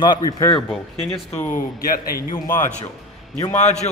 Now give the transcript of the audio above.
Not repairable. He needs to get a new module. New module.